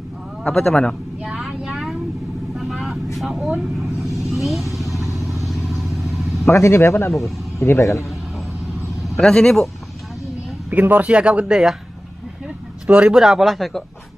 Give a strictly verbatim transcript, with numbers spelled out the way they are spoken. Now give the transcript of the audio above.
Oh. Apa teman? Ya, yang sama taun, mie. Makan sini bae apa nak bungkus? Sini bae kalau. Makan sini, Bu. Makan sini. Bikin porsi agak gede ya. Sepuluh ribu dah apalah saya kok.